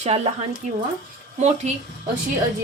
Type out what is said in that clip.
लहान किंवा मोठी अशी.